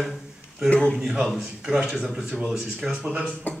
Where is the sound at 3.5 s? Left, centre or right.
Left.